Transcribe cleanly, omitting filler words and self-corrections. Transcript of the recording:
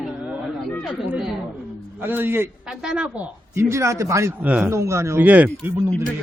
진짜 좋네. 아, 그래서 이게 단단하고. 임진한테 많이 건너온 거 아니에요? 이게 일본 놈들이.